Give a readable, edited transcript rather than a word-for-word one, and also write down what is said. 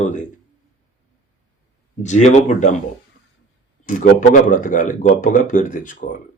జీవపు డంబం. గొప్పగా బ్రతకాలి, గొప్పగా పేరు తెచ్చుకోవాలి.